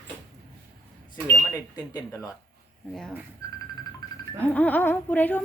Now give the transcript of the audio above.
ซื้อแล้วมันได้ตื่นเต้นตลอด แล้วเอาผู้ใดโทร